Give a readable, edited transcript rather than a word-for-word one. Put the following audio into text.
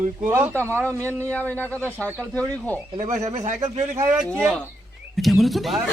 કોરો. તમારો મેન નહીં આવે એના કરતા સાયકલ ફેરવી ખો. એટલે બસ અમે સાયકલ ફેરી ખાવા જ છીએ.